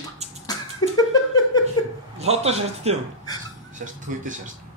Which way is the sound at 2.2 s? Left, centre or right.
Centre.